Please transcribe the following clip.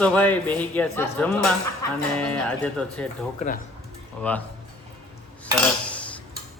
તો ભાઈ બેહી ગયા છે જમવા અને આજે તો છે ઢોકળા. વાહ, સરસ.